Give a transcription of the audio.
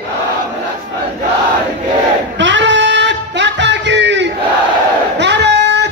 भारत माता की, भारत.